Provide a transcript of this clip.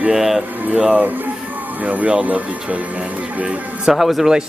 Yeah, we all loved each other, man. It was great. So how was the relationship?